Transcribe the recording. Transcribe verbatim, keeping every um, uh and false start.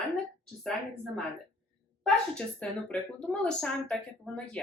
Чисельник, знаменник. Першу частину прикладу ми лишаємо так, як воно є.